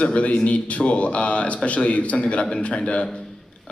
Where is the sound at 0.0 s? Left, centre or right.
Left.